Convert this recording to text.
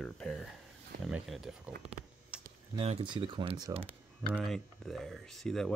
Repair. They're making it difficult. Now I can see the coin cell right there. See that?